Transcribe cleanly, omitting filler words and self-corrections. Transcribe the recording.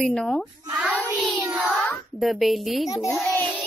We know the belly do.